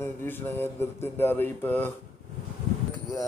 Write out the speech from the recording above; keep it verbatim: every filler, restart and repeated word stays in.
നിരീക്ഷണ കേന്ദ്രത്തിന്റെ അറിയിപ്പ്.